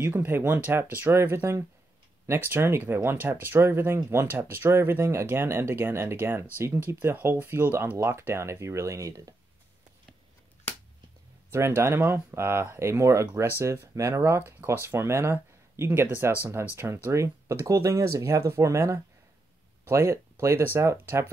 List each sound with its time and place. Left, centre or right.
0.0 s speech: right
8.0 s speech: right
11.5 s speech: right